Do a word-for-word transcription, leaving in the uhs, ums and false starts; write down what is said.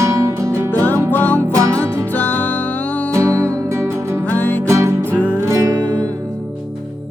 อยากเติมความฝันจางๆให้กับเธอ